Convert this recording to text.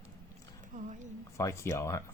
ฟอยล์เขียวฮะ